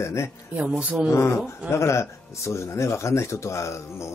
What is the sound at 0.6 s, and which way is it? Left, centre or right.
Speech, centre.